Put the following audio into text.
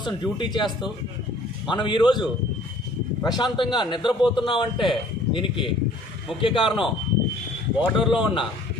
Duty చేస్తూ మనం ఈరోజు ప్రశాంతంగా నిద్రపోతున్నామంటే దీనికి ముఖ్య కారణం బార్డర్లో ఉన్న.